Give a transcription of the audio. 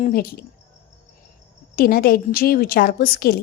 भेटली. तिनं त्यांची विचारपूस केली.